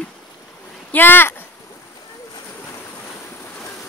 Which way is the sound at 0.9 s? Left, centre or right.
Left.